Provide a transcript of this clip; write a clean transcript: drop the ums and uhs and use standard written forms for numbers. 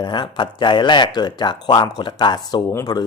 นะปัจจัยแรกเกิดจากความกดอากาศสูงหรื